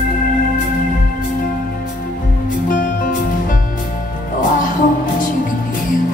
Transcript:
Oh, I hope that you can hear.